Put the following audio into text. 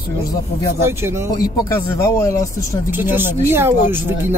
Już zapowiada, Słuchajcie, no, i pokazywało elastyczne wyginane wyświetlacze. Miało już wyginane.